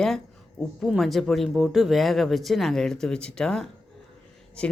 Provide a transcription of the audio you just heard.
உப்பு மஞ்சள் பொடியும் போட்டு வேக வச்சு நாங்கள் எடுத்து வச்சிட்டோம்.